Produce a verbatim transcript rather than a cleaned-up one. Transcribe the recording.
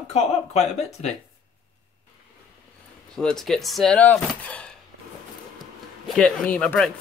Caught up quite a bit today. So let's get set up. Get me my breakfast.